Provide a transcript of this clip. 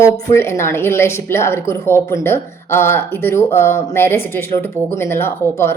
Hopeful എന്നാണ്. ഈ റിലേഷൻഷിപ്പിൽ അവർക്കൊരു ഹോപ്പ് ഉണ്ട്, ഇതൊരു മാരേജ് സിറ്റുവേഷനിലോട്ട് പോകുമെന്നുള്ള ഹോപ്പ്.